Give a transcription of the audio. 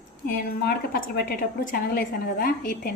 నేను మామిడికాయ పచ్చడి పెట్టేటప్పుడు శనగలు వేసాను కదా, ఇది.